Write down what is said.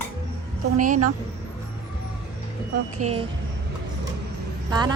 ตรงนี้เนาะ โอเค ร้าน